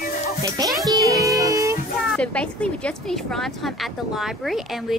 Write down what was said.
So thank you. So basically we just finished Rhyme Time at the library and we're